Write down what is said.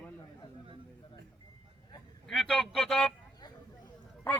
কৃতজ্ঞতা।